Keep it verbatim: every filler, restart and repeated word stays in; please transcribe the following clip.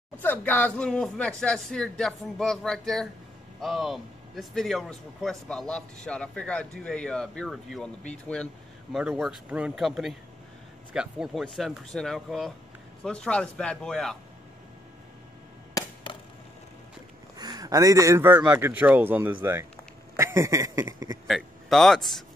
What's up, guys? Little Wolf M X S here, Death from Above right there. Um, this video was requested by Lofty Shot. I figured I'd do a uh, beer review on the B-Twin Murderworks Brewing Company. It's got four point seven percent alcohol. So let's try this bad boy out. I need to invert my controls on this thing. Hey, thoughts?